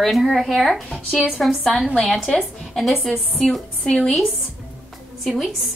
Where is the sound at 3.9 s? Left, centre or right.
Centre.